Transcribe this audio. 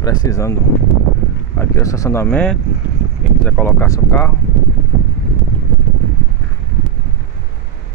Precisando. Aqui é o estacionamento, quem quiser colocar seu carro.